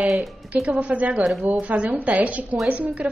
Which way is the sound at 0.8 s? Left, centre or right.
Right.